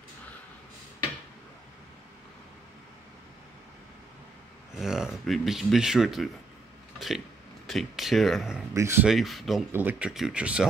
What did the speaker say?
Yeah, be sure to take care, be safe, don't electrocute yourself.